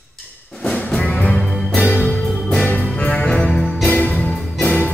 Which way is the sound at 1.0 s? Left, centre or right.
Left.